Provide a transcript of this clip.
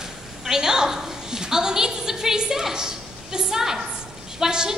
I know. All it needs is a pretty sash. Besides, why shouldn't